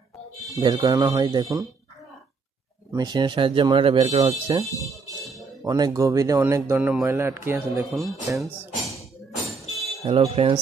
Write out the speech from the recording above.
বের করানো হয়। দেখুন, মেশিনের সাহায্যে ময়লাটা বের করা হচ্ছে। অনেক গভীরে অনেক ধরনের ময়লা আটকে আছে। দেখুন friends, hello friends.